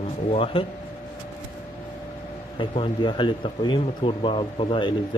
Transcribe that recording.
1. حيكون عندي حل التقويم، اذكر بعض فضائل.